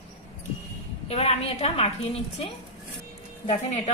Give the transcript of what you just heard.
এবার আমি এটা মাখিয়ে নিচ্ছি। দেখেন এটা।